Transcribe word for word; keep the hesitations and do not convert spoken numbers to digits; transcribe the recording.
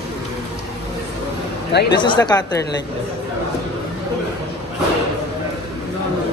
This is the cutter like this.